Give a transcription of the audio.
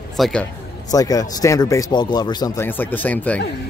It's like a standard baseball glove or something. It's like the same thing.